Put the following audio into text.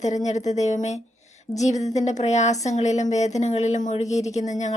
തിരഞ്ഞെടുത്ത ദൈവമേ, ജീവിതത്തിന്റെ പ്രയാസങ്ങളിലും വേദനകളിലും ഒഴുകിയിരിക്കുന്ന ഞങ്ങൾ.